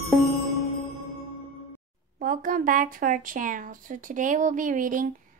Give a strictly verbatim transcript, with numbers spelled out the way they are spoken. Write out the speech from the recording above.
Welcome back to our channel. So today we'll be reading.